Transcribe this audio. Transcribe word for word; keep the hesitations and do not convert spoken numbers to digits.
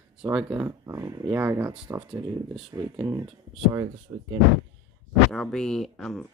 So I got, um, yeah, I got stuff to do this weekend. Sorry, this weekend. But I'll be, um,